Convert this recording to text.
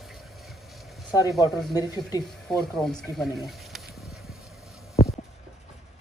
सारी बॉटल्स मेरी 54 क्रोन्स की बनी है।